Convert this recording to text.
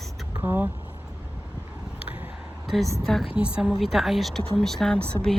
Wszystko. To jest tak niesamowite, a jeszcze pomyślałam sobie,